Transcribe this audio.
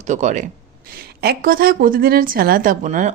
করে। এক কথায় প্রতিদিনের সালাদ আপনার।